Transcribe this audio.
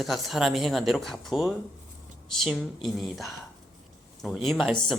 각 사람이 행한 대로 갚으심이니이다. 이 말씀.